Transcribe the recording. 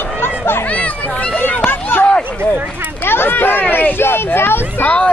That was perfect, James. That was perfect.